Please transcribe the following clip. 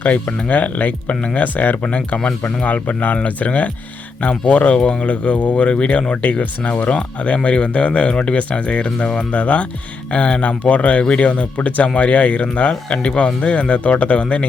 Subscribe பண்ணுங்கள், like பண்ணுங்கள், share பண்ணுங்கள், கமெண்ட் பண்ணுங்கள், ஆல் பண்ண ஆள்னு வச்சுருங்க. நான் போடுற உங்களுக்கு ஒவ்வொரு வீடியோ நோட்டிஃபிகேஷனாக வரும். அதே மாதிரி வந்து வந்து நோட்டிஃபிகேஷன் வந்தால் தான் நான் போடுற வீடியோ வந்து பிடிச்ச மாதிரியா இருந்தால் கண்டிப்பாக வந்து அந்த தோட்டத்தை வந்து நீங்கள்.